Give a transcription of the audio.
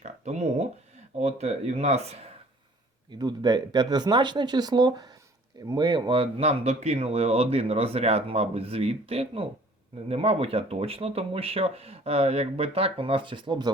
Тому от і в нас йдуть де п'ятизначне число. Нам докинули один розряд, мабуть, звідти. Ну, не мабуть, а точно, тому що якби так, у нас число б